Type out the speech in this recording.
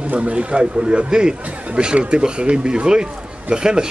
אמריקאי פה לידי, ושלטים אחרים בעברית. לכן.